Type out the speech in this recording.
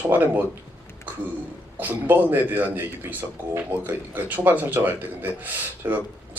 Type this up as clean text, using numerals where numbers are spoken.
초반에 뭐 그 군번에 대한 얘기도 있었고 뭐 그러니까 초반 설정할 때 근데 제가.